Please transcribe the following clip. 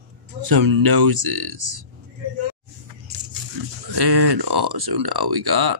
Some noses. And also now we got.